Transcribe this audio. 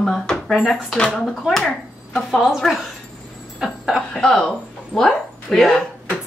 Right next to it on the corner of Falls Road. Oh, what? Really? Yeah.